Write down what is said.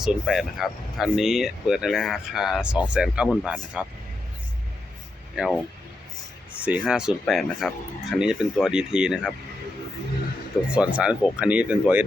08 นะครับ คันนี้เปิดในราคา 290,000 บาทนะครับ L 4508 นะครับ คันนี้จะเป็นตัว DT นะครับ ส่วน36คันนี้เป็นตัว